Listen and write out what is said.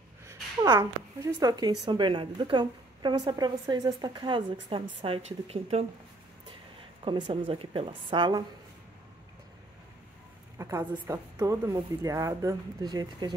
Olá, hoje estou aqui em São Bernardo do Campo para mostrar para vocês esta casa que está no site do QuintoAndar. Começamos aqui pela sala. A casa está toda mobiliada, do jeito que a